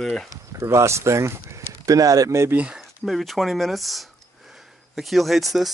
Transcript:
Crevasse thing. Been at it maybe 20 minutes. Akhil hates this.